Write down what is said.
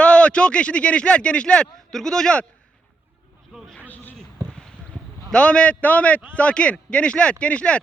Bravo, çok iyi, şimdi genişlet, genişlet. Turgut Hoca. Devam et, devam et. Sakin. Genişlet, genişlet.